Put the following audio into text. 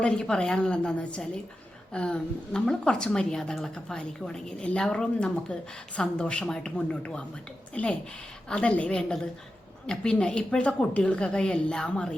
എനിക്ക് പറയാനുള്ളത് എന്താണെന്ന് വെച്ചാൽ, നമ്മൾ കുറച്ച് മര്യാദകളൊക്കെ പാലിക്കുവാണെങ്കിൽ എല്ലാവരും നമുക്ക് സന്തോഷമായിട്ട് മുന്നോട്ട് പോകാൻ പറ്റും, അല്ലേ? അതല്ലേ വേണ്ടത്? പിന്നെ ഇപ്പോഴത്തെ കുട്ടികൾക്കൊക്കെ എല്ലാം അറിയാം.